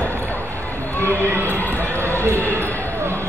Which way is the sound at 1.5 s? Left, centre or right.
Left.